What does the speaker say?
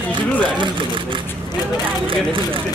You should do random solos. Like.